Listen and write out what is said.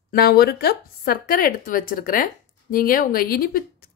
நான் 1 கப் சர்க்கரை எடுத்து வச்சுருக்கிறேன். நீங்கள் உங்கள் இனிப்பு